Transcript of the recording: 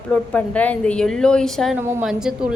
Upload பண்ணுறேன். இந்த எல்லோயிஷாக என்னமோ மஞ்சத்தூள்.